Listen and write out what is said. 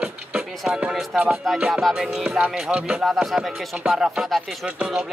Piensa con esta batalla, va a venir la mejor violada, sabes que son parrafadas, te suelto doble.